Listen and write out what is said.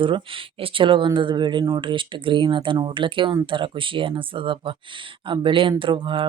ಎಷ್ಟು ಚಲೋ ಬಂದದ ಬೆಳೆ ನೋಡ್ರಿ, ಎಷ್ಟು ಗ್ರೀನ್ ಅದ ನೋಡ್ಲಿಕ್ಕೆ ಒಂಥರ ಖುಷಿ ಅನಿಸ್ತದಪ್ಪ. ಆ ಬೆಳೆ ಅಂತೂ ಭಾಳ.